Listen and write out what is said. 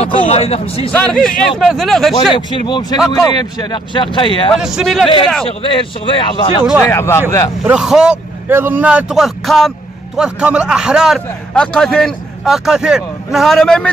Ɣar-neɣ aytmatneɣ ɣir cek. Rexxu, iḍennaḍ tuɣa teqqam laḥrar, aqa-ten, aqa-ten. Nhar-a mayemmi